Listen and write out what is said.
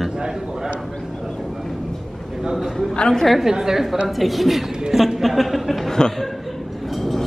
I don't care if it's theirs, but I'm taking it.